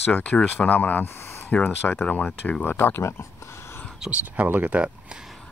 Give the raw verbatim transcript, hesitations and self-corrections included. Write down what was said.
It's a curious phenomenon here on the site that I wanted to uh, document. So let's have a look at that.